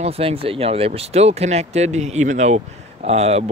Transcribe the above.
Things that, you know, they were still connected, even though